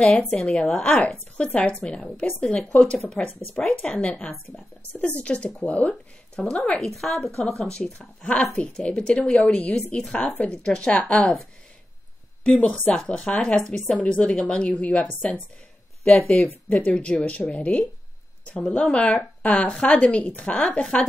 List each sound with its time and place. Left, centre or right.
0.4 s speech: centre
12.4 s speech: centre
16.3 s speech: centre